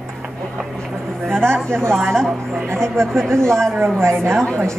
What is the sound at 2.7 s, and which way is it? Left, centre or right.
Speech, right.